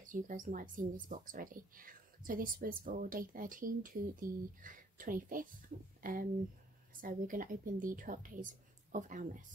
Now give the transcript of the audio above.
Because you guys might have seen this box already. So this was for day 13 to the 25th. So we're going to open the 12 days of Owlmas.